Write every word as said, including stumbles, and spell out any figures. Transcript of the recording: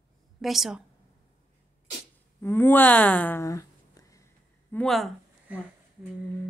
Beso. Mua. Mua. Mua.